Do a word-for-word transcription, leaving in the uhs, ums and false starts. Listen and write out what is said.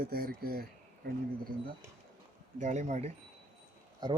ತಯಾರಿಕೆ ಕಂಡುಬಂದಿದ್ದರಿಂದ ದಾಳಿ ಮಾಡಿ.